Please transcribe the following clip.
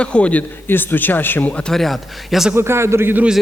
Находит, и стучащему отворят. Я закликаю, дорогі друзі,